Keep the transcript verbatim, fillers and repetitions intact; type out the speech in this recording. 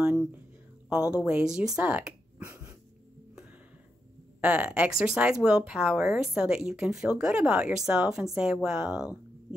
all the ways you suck. Uh, exercise willpower so that you can feel good about yourself and say, well,